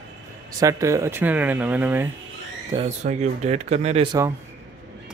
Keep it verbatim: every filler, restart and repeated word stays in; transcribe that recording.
Set अच्छे रहने नमें नमें, ते तुसेंगी अपडेट करने रेसां।